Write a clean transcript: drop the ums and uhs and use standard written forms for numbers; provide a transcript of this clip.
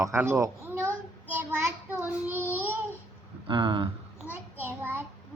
คะลูก หนูเจ็บว่าตัวนี้ อ่า หนูเจ็บว่า